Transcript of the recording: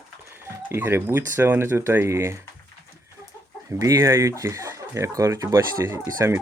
І грибуться вони тут, і бігають, і, як кажуть, бачите, і самі.